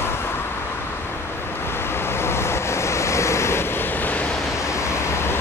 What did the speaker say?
(no speech)